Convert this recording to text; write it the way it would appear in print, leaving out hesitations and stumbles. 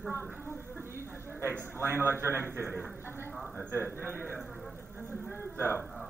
Explain electronegativity. That's it. So.